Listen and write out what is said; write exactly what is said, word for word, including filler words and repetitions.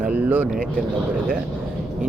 நல்லோர் நினைத்தருள வருக.